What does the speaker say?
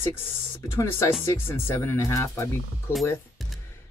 6, between a size 6 and 7.5, I'd be cool with.